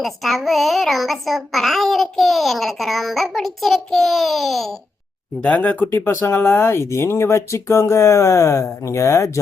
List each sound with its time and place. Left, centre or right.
0.0 s a child's voice: centre
5.4 s speech: centre
5.8 s speech: left